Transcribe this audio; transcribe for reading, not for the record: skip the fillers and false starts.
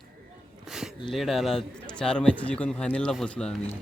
Late आला. चार match जिंकून फायनलला पोचलो आम्ही.